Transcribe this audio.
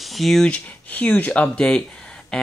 Huge, huge update.